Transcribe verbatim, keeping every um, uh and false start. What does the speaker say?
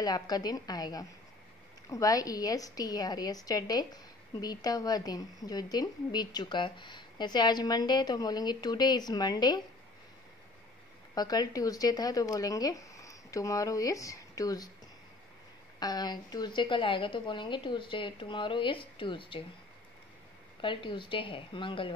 आपका दिन आएगा। Y E S T R yesterday, बीता हुआ दिन, जो दिन बीत चुका है। जैसे आज मंडे है तो हम बोलेंगे today is Monday, और कल ट्यूसडे था तो बोलेंगे tomorrow is Tues Tuesday कल आएगा तो बोलेंगे Tuesday, tomorrow is Tuesday, कल ट्यूसडे है, मंगलवार।